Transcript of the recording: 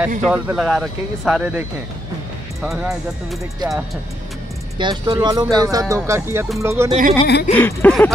Stall पे लगा रखे कि सारे देखें, समझ में आया? जब तू भी देख के आया। कैस्ट्रॉल वालों मेरे साथ धोखा किया तुम लोगों ने।